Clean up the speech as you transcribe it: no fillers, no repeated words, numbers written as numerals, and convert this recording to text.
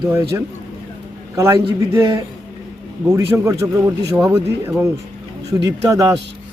হয়েছেন। কাল আইনজীবীতে গৌরীশঙ্কর চক্রবর্তী সভাপতি এবং সুদীপ্তা দাস।